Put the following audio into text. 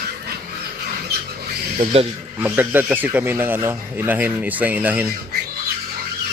Magdagdag kasi kami ng ano, inahin, isang inahin.